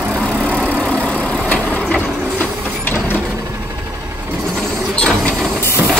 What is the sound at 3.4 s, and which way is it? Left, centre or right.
Vehicle, right.